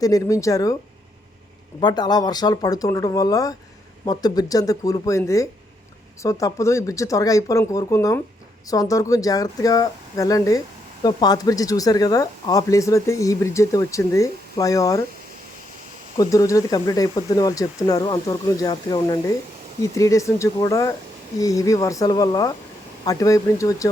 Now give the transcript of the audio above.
నిర్మించారు. బట్ అలా వర్షాలు పడుతూ ఉండటం వల్ల మొత్తం బ్రిడ్జ్ అంతా కూలిపోయింది. సో తప్పదు, ఈ బ్రిడ్జ్ త్వరగా అయిపోవాలని కోరుకుందాం. సో అంతవరకు జాగ్రత్తగా వెళ్ళండి. సో పాత బ్రిడ్జ్ చూశారు కదా, ఆ ప్లేస్లో అయితే ఈ బ్రిడ్జ్ అయితే వచ్చింది, ఫ్లైఓవర్. కొద్ది రోజులైతే కంప్లీట్ అయిపోతుందని వాళ్ళు చెప్తున్నారు. అంతవరకు జాగ్రత్తగా ఉండండి. ఈ 3 డేస్ నుంచి కూడా ఈ హెవీ వర్షాల వల్ల అటువైపు నుంచి వచ్చే